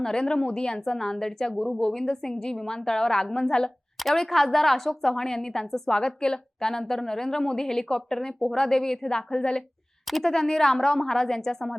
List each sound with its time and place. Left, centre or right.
0.0 s a woman's voice: left
4.0 s a woman's voice: centre
6.0 s a woman's voice: left
9.0 s a woman's voice: left
10.2 s a woman's voice: centre